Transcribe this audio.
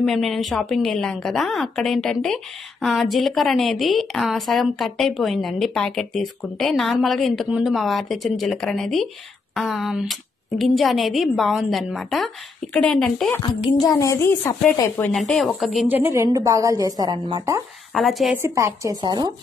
నేను షాపింగ్ వెళ్ళాం కదా, అక్కడ ఏంటంటే జీలకర్ర అనేది సగం కట్ అయిపోయిందండి ప్యాకెట్ తీసుకుంటే. నార్మల్గా ఇంతకుముందు మా వారు తెచ్చిన జీలకర్ర అనేది గింజ అనేది బాగుందన్నమాట. ఇక్కడ ఏంటంటే ఆ గింజ అనేది సపరేట్ అయిపోయింది, అంటే ఒక గింజని రెండు భాగాలు చేశారనమాట. అలా చేసి ప్యాక్ చేశారు.